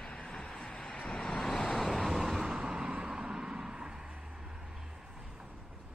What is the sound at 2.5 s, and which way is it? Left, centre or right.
Vehicle, right.